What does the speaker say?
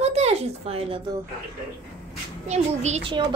Też jest fajna, to. Nie mówić, nie.